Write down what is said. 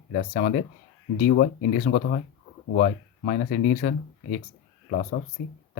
এটা আসছে আমাদের ডিওয়াই। ইন্টিগ্রেশন কত হয়? Y minus integration x plus of c.